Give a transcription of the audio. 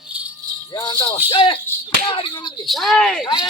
ஏன்டா? ஏய், ஏய், ஏய்.